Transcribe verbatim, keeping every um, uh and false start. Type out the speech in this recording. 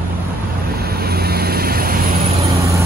(no speech)